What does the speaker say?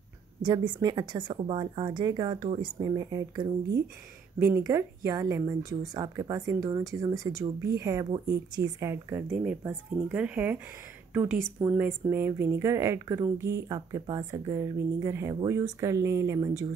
जब इसमें अच्छा सा उबाल आ जाएगा तो इसमें मैं ऐड करूँगी विनेगर या लेमन जूस। आपके पास इन दोनों चीज़ों में से जो भी है वो एक चीज़ ऐड कर दें। मेरे पास विनेगर है, 2 टीस्पून मैं इसमें विनेगर ऐड करूँगी। आपके पास अगर विनेगर है वो यूज़ कर लें, लेमन जूस।